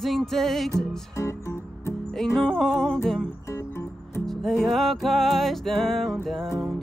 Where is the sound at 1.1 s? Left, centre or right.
Left.